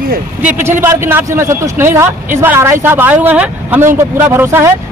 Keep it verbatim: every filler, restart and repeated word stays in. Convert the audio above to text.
जी, पिछली बार के नाप से मैं संतुष्ट नहीं था। इस बार आर आई साहब आए हुए हैं, हमें उनको पूरा भरोसा है।